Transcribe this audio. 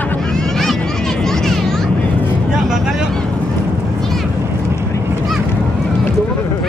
Ya, bakar yuk.